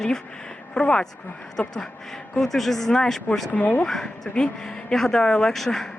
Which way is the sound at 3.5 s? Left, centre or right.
Left.